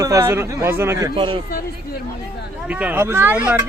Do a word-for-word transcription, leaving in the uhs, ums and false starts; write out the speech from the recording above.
Fazla, fazla nakit para yok. Bir tane. Ablacığım onlar.